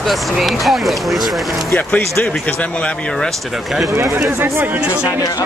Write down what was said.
Supposed to be. I'm calling the police right now. Yeah, please do, because then we'll have you arrested, okay? Arrested for what? You just